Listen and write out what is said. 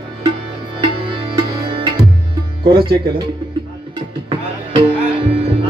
Coarse check केलं.